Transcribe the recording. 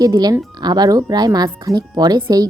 দিলেন আবারও প্রায় মাসখানেক পরে সেই।